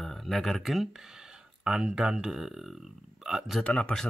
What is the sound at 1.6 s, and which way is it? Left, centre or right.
Speech, centre.